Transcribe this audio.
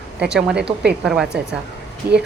त्याच्यामध्ये तो पेपर वाचायचा. ती एक.